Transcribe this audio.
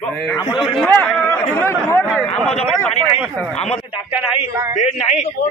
ଆମ ଜମିରେ ପାଣି ନାହିଁ, ଆମ ଡାଟା ନାହିଁ, ବେଡ୍ ନାହିଁ।